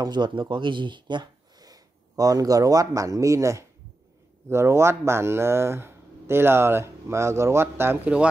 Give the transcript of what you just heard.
Trong ruột nó có cái gì nhá. Còn Growatt bản min này, Growatt bản TL này, mà Growatt 8 kW.